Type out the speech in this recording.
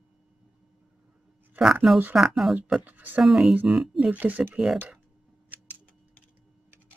Flat nose, flat nose, but for some reason they've disappeared.